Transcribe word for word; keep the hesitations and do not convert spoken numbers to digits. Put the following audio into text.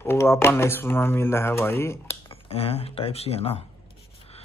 और अपन इसमें मिला है भाई टाइप सी है ना।